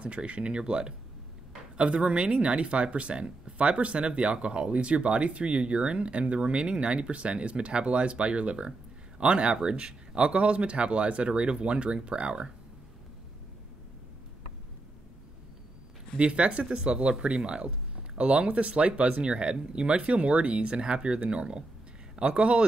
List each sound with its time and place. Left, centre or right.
0.0 s speech: right
16.2 s speech: right
19.2 s speech: right